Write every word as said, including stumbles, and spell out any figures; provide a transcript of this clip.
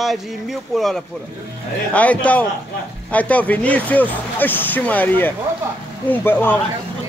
Mil por hora, por hora. Aí tá o, aí tá o Vinícius. Oxi Maria. Um, uma,